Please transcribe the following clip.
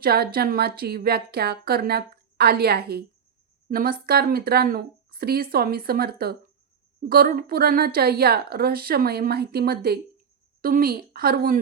च्या जन्माची व्याख्या करण्यात आली आहे. नमस्कार मित्रांनो, श्री स्वामी समर्थ. गरुड पुराणाच्या या रहस्यमय माहितीमध्ये तुम्ही हरवून.